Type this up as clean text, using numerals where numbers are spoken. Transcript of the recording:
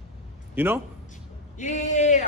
You know? Yeah.